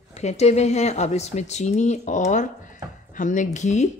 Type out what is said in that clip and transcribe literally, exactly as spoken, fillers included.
फेंटे हुए हैं। अब इसमें चीनी और हमने घी।